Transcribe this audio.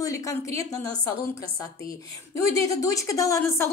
Конкретно на салон красоты. Ну и да эта дочка дала на салон.